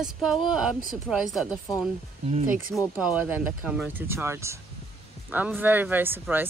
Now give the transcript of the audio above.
Power, I'm surprised that the phone takes more power than the camera to charge. I'm very, very surprised.